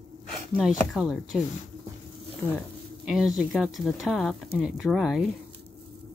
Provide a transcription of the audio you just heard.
Nice color too. But as it got to the top and it dried,